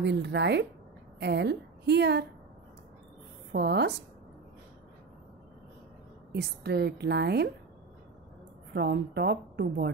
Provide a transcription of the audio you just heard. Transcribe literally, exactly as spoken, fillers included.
Will write L here. First straight line from top to bottom.